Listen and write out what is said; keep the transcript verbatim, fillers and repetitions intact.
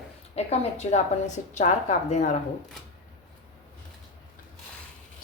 एका मिरचीला आपण असे चार काप देणार आहोत.